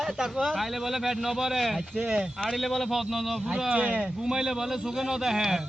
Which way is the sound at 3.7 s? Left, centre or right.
Right.